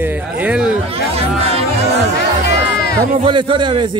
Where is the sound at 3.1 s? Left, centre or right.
Right.